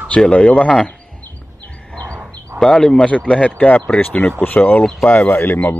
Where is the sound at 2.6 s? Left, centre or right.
Centre; by 4.8 s left.